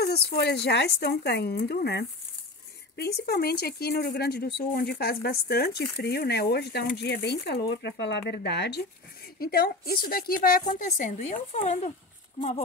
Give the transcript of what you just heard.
As folhas já estão caindo, né? Principalmente aqui no Rio Grande do Sul, onde faz bastante frio, né? Hoje tá um dia bem calor, para falar a verdade. Então, isso daqui vai acontecendo. E eu falando com uma